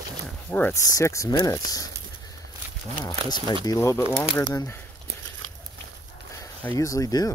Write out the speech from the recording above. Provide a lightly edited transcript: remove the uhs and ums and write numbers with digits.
We're at 6 minutes. Wow, this might be a little bit longer than I usually do.